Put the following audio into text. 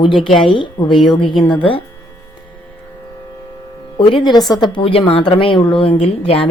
പൂജയ്ക്കായി ഉപയോഗിക്കുന്നത്. ഒരു ദിവസത്തെ പൂജ മാത്രമേ ഉള്ളൂ എങ്കിൽ രാവിലെ.